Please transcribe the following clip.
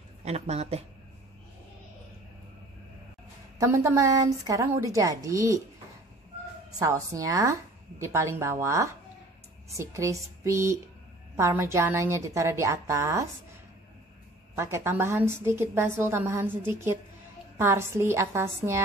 Enak banget deh. Teman-teman, sekarang udah jadi. Sausnya di paling bawah, si crispy parmigiananya ditaruh di atas, pakai tambahan sedikit basil, tambahan sedikit parsley atasnya.